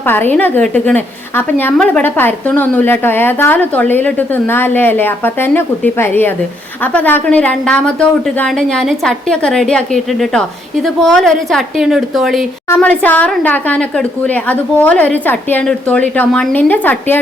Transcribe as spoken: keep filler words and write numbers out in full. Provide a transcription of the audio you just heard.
പറയണ കേട്ടിക്കണ്. അപ്പം നമ്മളിവിടെ പരത്തണമൊന്നുമില്ല കേട്ടോ. ഏതായാലും തൊള്ളിയിലിട്ട് തിന്നാലേ അല്ലേ, അപ്പം തന്നെ കുത്തി പരിയത്. അപ്പം അതാക്കണ് രണ്ടാമത്തോ ഇട്ടുകാണ്ട് ഞാൻ ചട്ടിയൊക്കെ റെഡിയാക്കിയിട്ടുണ്ട് കേട്ടോ. ഇതുപോലൊരു ചട്ടിയാണ് എടുത്തോളി. നമ്മൾ ചാറുണ്ടാക്കാനൊക്കെ എടുക്കൂലേ, അതുപോലെ ഒരു ചട്ടിയാണ് എടുത്തോളി കേട്ടോ. മണ്ണിന്റെ ചട്ടിയാണ്.